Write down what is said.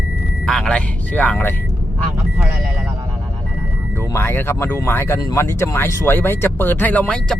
อ่างอะไร ชื่ออ่างอะไร อ่างน้ำพอละละละละละละละละละ ดูหมายกันครับมาดูหมายกันวันนี้จะหมายสวยไหมจะเปิดให้เราไหมจะ